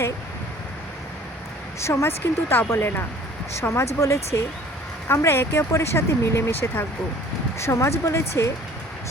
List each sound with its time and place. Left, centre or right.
1.8 s speech: left